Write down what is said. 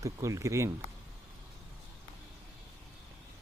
கொள்கிறேன்.